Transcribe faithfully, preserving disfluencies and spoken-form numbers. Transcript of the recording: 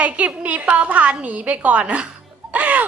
คลิปนี้เปาพาหนีไปก่อนนะ